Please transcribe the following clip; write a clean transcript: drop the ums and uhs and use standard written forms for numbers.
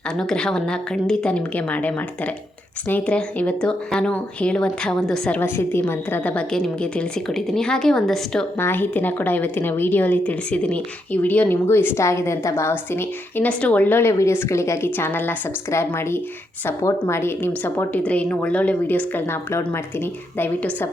ಅನುಗ್ರಹವನ್ನು ಖಂಡಿತ ನಿಮಗೆ ಮಾಡೇ ಮಾಡ್ತಾರೆ. ಸ್ನೇಹಿತರೆ, ಇವತ್ತು ನಾನು ಹೇಳುವಂಥ ಒಂದು ಸರ್ವಸಿದ್ಧಿ ಮಂತ್ರದ ಬಗ್ಗೆ ನಿಮಗೆ ತಿಳಿಸಿಕೊಟ್ಟಿದ್ದೀನಿ. ಹಾಗೆ ಒಂದಷ್ಟು ಮಾಹಿತಿನ ಕೂಡ ಇವತ್ತಿನ ವಿಡಿಯೋಲಿ ತಿಳಿಸಿದ್ದೀನಿ. ಈ ವಿಡಿಯೋ ನಿಮಗೂ ಇಷ್ಟ ಆಗಿದೆ ಅಂತ ಭಾವಿಸ್ತೀನಿ. ಇನ್ನಷ್ಟು ಒಳ್ಳೊಳ್ಳೆ ವೀಡಿಯೋಸ್ಗಳಿಗಾಗಿ ಚಾನಲ್ನ ಸಬ್ಸ್ಕ್ರೈಬ್ ಮಾಡಿ, ಸಪೋರ್ಟ್ ಮಾಡಿ. ನಿಮ್ಮ ಸಪೋರ್ಟ್ ಇದ್ದರೆ ಇನ್ನೂ ಒಳ್ಳೊಳ್ಳೆ ವೀಡಿಯೋಸ್ಗಳನ್ನ ಅಪ್ಲೋಡ್ ಮಾಡ್ತೀನಿ. ದಯವಿಟ್ಟು.